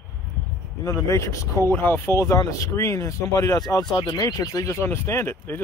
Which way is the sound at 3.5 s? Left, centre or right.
Left.